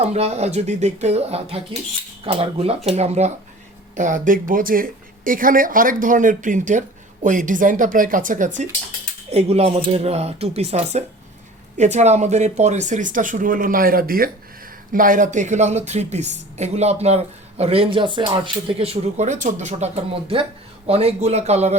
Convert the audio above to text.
আমরা যদি দেখতে থাকি কালারগুলা, তাহলে আমরা দেখব যে এখানে আরেক ধরনের প্রিন্টের ওই ডিজাইনটা প্রায় কাছাকাছি। এগুলো আমাদের টু পিস আছে। এছাড়া আমাদের এর পরের সিরিজটা শুরু হলো নায়রা দিয়ে। নায়রাতে এগুলো হলো থ্রি পিস। এগুলো আপনার রেঞ্জ আছে 800 থেকে শুরু করে 1400 টাকার মধ্যে। অনেকগুলা কালার।